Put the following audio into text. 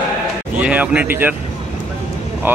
ये है अपने टीचर।